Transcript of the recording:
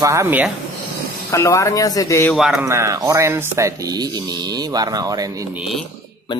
Paham ya? Keluarnya CD warna orange tadi, ini warna orange ini.